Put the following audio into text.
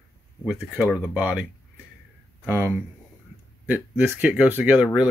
with the color of the body. This kit goes together really,